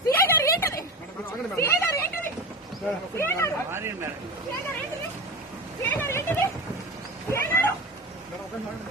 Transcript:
CI గారు ఏంటిది? CI గారు ఏంటిది? సిఐ గారు, సిఐ గారు ఏంటిది? సిఐ గారు ఏంటిది? సిఐ గారు.